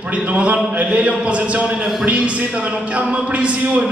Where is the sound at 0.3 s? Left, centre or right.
Right.